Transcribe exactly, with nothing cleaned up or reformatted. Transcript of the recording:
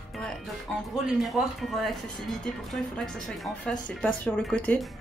Ouais, donc en gros, les miroirs pour euh, l'accessibilité pour toi, il faudra que ça soit en face et pas sur le côté.